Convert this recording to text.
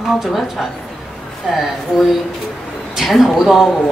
我做一場會請好多嘅喎。